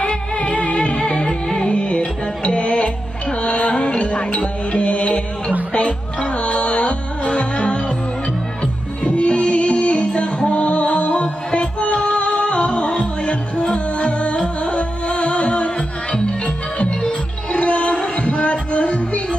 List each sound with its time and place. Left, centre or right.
0.1 s music: left
1.2 s music: left
1.7 s music: left
9.0 s music: left